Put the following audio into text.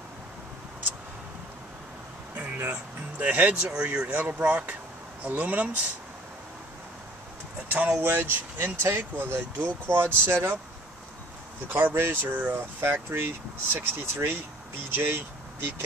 And the heads are your Edelbrock aluminums. A tunnel wedge intake with a dual quad setup. The carburetors are factory 63 BJ BK.